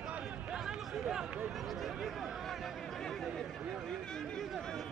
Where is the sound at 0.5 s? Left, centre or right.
Centre.